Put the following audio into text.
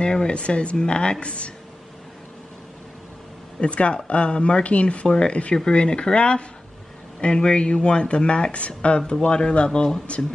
There where it says max, it's got a marking for if you're brewing a carafe and where you want the max of the water level to